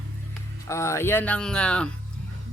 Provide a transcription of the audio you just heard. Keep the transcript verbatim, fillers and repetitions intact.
Ah, yan ang ah,